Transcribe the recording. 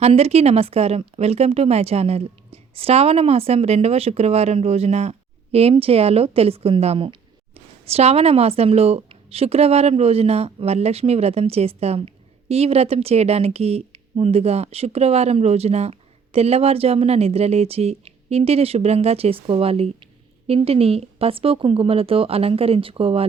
అందరికీ నమస్కారం. Welcome to my channel. శ్రావణ మాసం రెండవ శుక్రవారం రోజున ఏం చేయాలో తెలుసుకుందాము. శ్రావణ మాసంలో శుక్రవారం రోజున వరలక్ష్మి వ్రతం చేస్తాం. ఈ వ్రతం చేయడానికి ముందుగా శుక్రవారం రోజున తెల్లవారుజామున నిద్రలేచి ఇంటిని శుభ్రంగా చేసుకోవాలి. ఇంటిని పసుపు కుంకుమలతో అలంకరించుకోవాలి.